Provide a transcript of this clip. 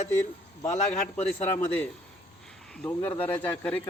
बालाघाट परिसरामध्ये डोंगरदऱ्याच्या करी.